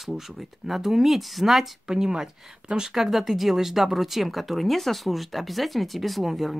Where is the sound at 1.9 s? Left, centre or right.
Centre.